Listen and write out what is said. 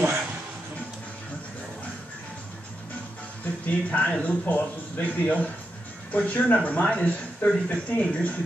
Let's go. 15, tiny little pull-ups, what's the big deal? What's your number? Mine is 30-15, yours.